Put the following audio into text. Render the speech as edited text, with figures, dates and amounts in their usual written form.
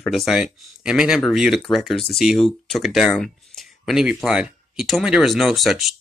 For the site and made him review the records to see who took it down. When he replied, he told me there was no such